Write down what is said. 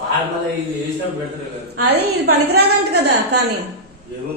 మళ్ళీ ఇది వేసినప్పుడు పెడతారు కదా. అది ఇది పనికిరాదంట కదా కానీ. ఏమో.